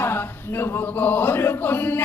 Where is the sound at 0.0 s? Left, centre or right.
Left.